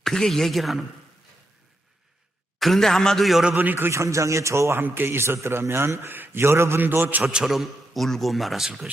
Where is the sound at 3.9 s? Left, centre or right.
Right.